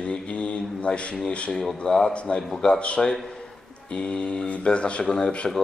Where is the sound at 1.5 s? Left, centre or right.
Centre.